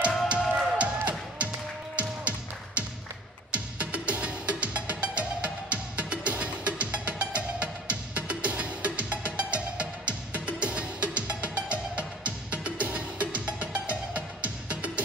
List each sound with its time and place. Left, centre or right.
0.3 s music: right